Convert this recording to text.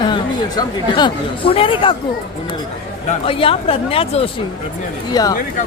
Give me some details of yours. Puneri Kaku. Puneri Kaku. Done. या Pragya Joshi. Pragya. या. Puneri.